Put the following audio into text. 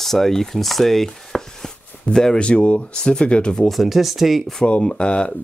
So you can see there is your certificate of authenticity from